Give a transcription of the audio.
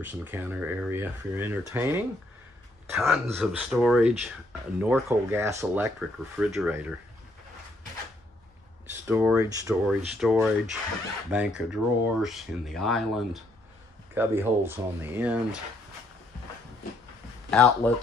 Some counter area if you're entertaining. Tons of storage. A Norcold gas electric refrigerator. Storage, storage, storage. Bank of drawers in the island. Cubby holes on the end. Outlet.